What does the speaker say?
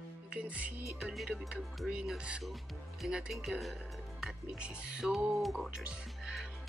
You can see a little bit of green also, and I think that makes it so gorgeous.